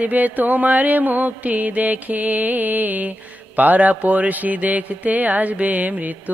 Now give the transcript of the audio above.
তোমার মুখটি দেখে, পাড়া পড়শি দেখতে আসবে মৃত্যু।